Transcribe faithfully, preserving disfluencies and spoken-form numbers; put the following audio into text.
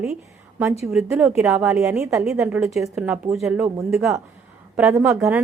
మంచి వృద్ధిలోకి రావాలి అని తల్లిదండ్రులు చేస్తున్న పూజల్లో ముందుగా ప్రథమ గణ.